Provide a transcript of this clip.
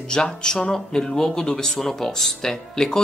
Giacciono nel luogo dove sono poste. Le cose.